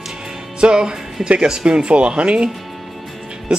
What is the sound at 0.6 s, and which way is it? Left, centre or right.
Speech, right.